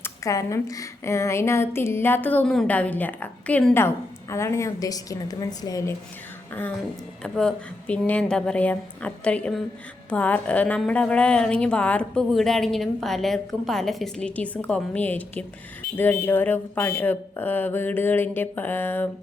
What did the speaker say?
കാരണം അതിനകത്ത് ഇല്ലാത്തതൊന്നും ഉണ്ടാവില്ല, ഒക്കെ ഉണ്ടാവും. അതാണ് ഞാൻ ഉദ്ദേശിക്കുന്നത്, മനസ്സിലായില്ലേ? അപ്പോൾ പിന്നെ എന്താ പറയുക, അത്രയും നമ്മുടെ അവിടെ ആണെങ്കിൽ വാർപ്പ് വീടാണെങ്കിലും പലർക്കും പല ഫെസിലിറ്റീസും കമ്മിയായിരിക്കും. ഇത് കണ്ടില്ലേ, ഓരോ വീടുകളിന്റെ.